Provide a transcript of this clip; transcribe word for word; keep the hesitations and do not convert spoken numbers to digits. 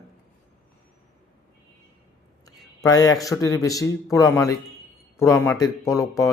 প্রায় একশোটির বেশি পোড়ামাটিক পোড়ামাটির ফলক পাওয়া।